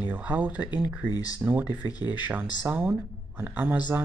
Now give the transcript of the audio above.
You how to increase notification sound on Amazon.